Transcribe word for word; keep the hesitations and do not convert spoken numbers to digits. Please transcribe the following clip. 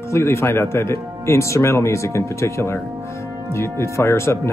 Completely find out that it, instrumental music in particular, you, it fires up.